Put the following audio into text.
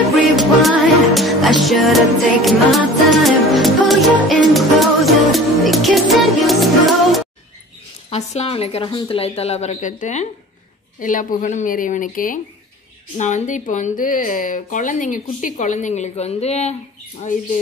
Rewind. I should have taken my time. Pull you in closer, be kissing you slow. அஸ்ஸலாமு அலைக்கும் ரஹ்மத்துல்லாஹி தஆலா பரக்கத்து. எல்லா புகழும் இறைவனுக்கே. நான் வந்து இப்போ வந்து குழந்தைங்க, குட்டி குழந்தைங்களுக்கு வந்து இது.